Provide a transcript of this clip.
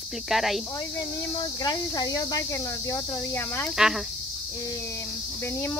Explicar ahí. Hoy venimos, gracias a Dios, va, que nos dio otro día más. Ajá. Venimos.